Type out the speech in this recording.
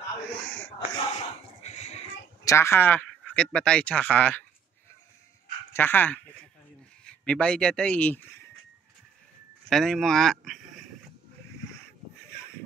Tsaka, akit ba tayo, Tsaka? Tsaka, may bayad yata eh. Tanongin mo nga.